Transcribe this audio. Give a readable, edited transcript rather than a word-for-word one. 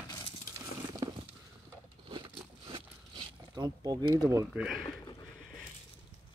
Está un poquito porque.